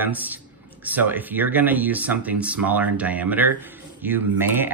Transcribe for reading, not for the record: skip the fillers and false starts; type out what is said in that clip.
So if you're gonna use something smaller in diameter, you may